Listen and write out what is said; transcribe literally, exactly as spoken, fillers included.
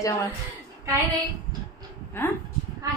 त्याच्यामुळे. काय नाही. हा?